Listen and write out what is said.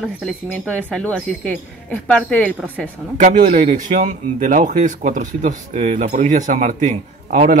Los establecimientos de salud, así es que es parte del proceso, ¿no? Cambio de la dirección de la OGES 400, la provincia de San Martín. Ahora.